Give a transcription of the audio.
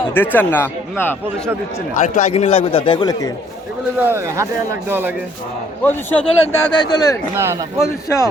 দিচ্ছেন না? না, 2500 দিচ্ছি না। আর একটু আগিয়ে লাগবে দাদা, এগুলো কি? এগুলো হাটে লাখ দেওয়া লাগে। 2500 তোলেন দাদাই, তোলেন। না না। 2500।